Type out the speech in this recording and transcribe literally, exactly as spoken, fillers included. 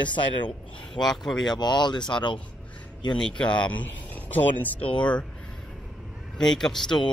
This side of the walkway, we have all this other unique um, clothing store, makeup store.